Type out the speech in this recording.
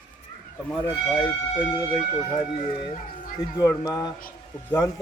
તમારા ભાઈ ભૂપેન્દ્રભાઈ કોઠારીએ સિદ્ધવડમાં ઉપધાન.